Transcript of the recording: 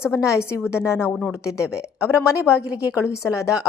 ಕಸವನ್ನ ಎಸೆಯುವುದನ್ನು ನಾವು ನೋಡುತ್ತಿದ್ದೇವೆ. ಅವರ ಮನೆ ಬಾಗಿಲಿಗೆ ಕಳುಹಿಸಲಾದ.